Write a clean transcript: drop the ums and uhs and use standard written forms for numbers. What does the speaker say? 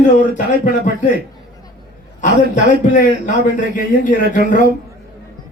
ஒரு தலைப்பிடப்பட்டு அதன் தலைப்பிலே நாம் இன்றைக்கு இயங்கி இருக்கின்றோம்.